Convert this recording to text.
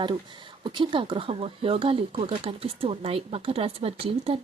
ముఖ్యంగా గృహ యోగాలు ఎక్కువగా కనిపిస్తూ ఉన్నాయి. మకర రాశి వారి జీవితాన్ని.